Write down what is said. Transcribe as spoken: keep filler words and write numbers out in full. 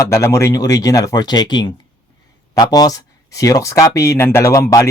Dala mo rin yung original for checking. Tapos, Xerox copy ng dalawang valid.